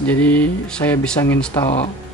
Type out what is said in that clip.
Jadi saya bisa nginstal.